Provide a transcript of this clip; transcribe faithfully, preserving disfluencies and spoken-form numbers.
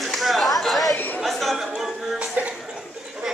I stop at one person.